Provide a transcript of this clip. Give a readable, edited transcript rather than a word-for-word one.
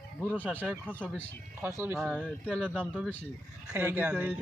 বুড়ো চাষে খরচ বেশি। খৰচো বেছি। তেলের দাম তো বেশি। সেইকাৰণে।